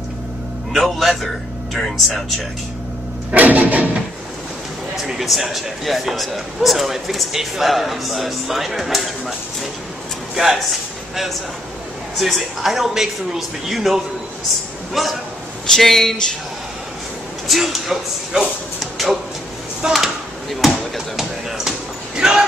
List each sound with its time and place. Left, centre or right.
0.7 s a man's voice: centre
3.3 s a sound: right
5.0 s a man's voice: centre
10.3 s speech: centre
12.2 s a man's voice: centre
17.5 s a man's voice: centre
18.8 s a sound: centre
19.9 s basketball bounce: centre